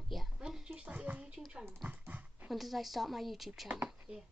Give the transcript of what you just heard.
Yeah. When did you start your YouTube channel? When did I start my YouTube channel? Yeah.